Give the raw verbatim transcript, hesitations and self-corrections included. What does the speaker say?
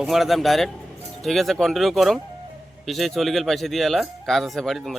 ঘোকমারা যাম ডাইরেক্ট। ঠিক আছে, কন্টিনিউ করো। পিছিয়ে চলে গেল, পয়সা দিয়ে এলা কাজ আছে বাড়ি তোমার।